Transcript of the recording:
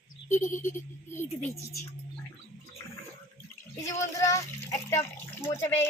এই তো পেয়েছি। এই যে বন্ধুরা, একটা মোচা পেয়ে।